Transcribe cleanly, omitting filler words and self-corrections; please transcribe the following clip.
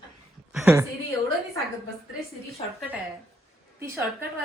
सिरी एवढं नाही सांगत बसत रे, सिरी शॉर्टकट आहे ती, शॉर्टकट.